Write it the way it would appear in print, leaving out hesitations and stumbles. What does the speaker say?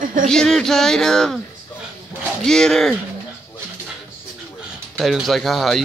Get her, Tatum! Get her! Tatum's like, haha, you